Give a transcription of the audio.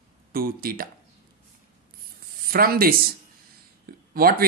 2 theta. From this, what we